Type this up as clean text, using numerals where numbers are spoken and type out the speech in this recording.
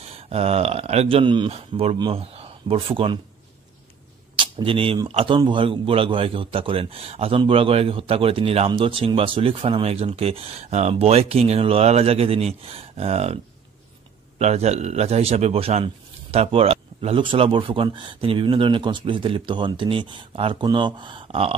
আরেকজন বরফুকন যিনি আতন বুড়াগোহাইকে হত্যা করেন। আতন বুড়াগোহাইকে হত্যা করে তিনি রামদত্ত সিং বা সুলিকফা নামে একজনকে বয় কিং, একজন লড়া রাজাকে তিনি রাজা হিসাবে বসান। তারপর লালুকসোলা বরফুকন তিনি বিভিন্ন ধরনের কনস্পিরেসিতে লিপ্ত হন। তিনি আর কোনো